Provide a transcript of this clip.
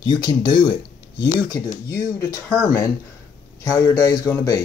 You can do it. You can do it. You determine how your day is going to be.